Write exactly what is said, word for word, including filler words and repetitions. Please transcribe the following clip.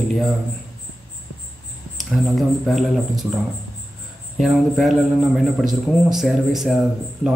இல்லையா? அதனால தான் வந்து பேரலல் அப்படின்னு சொல்கிறாங்க. ஏன்னா வந்து பேரலல்னா நம்ம என்ன படிச்சிருக்கோம்? சேரவே சேராது.